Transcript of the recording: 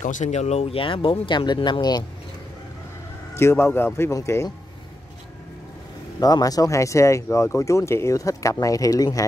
Con xin giao lưu giá 405.000, chưa bao gồm phí vận chuyển. Đó, mã số 2C. Rồi cô chú anh chị yêu thích cặp này thì liên hệ.